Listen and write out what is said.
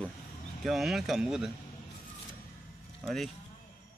Aqui é uma única muda. Olha aí.